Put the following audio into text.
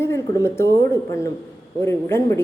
குடும்பத்தோடு பண்ணும் ஒரு உடன்படிக்கை.